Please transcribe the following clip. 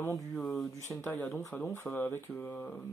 Du Sentai à donf, avec.